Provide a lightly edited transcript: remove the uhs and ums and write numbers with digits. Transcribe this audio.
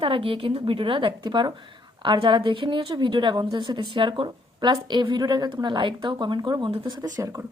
তারা গিয়ে কিন্তু ভিডিওটা দেখতে পারো। আর যারা দেখে নিয়েছো, ভিডিওটা বন্ধুদের সাথে শেয়ার করো। প্লাস এই ভিডিওটাকে তোমরা লাইক দাও, কমেন্ট করো, বন্ধুদের সাথে শেয়ার করো।